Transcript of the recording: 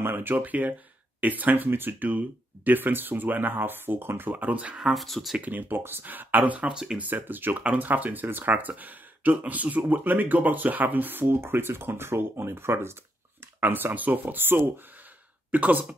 My job here. It's time for me to do different films where I now have full control. I don't have to tick any boxes. I don't have to insert this joke. I don't have to insert this character. Just, let me go back to having full creative control on a product and so forth. So, because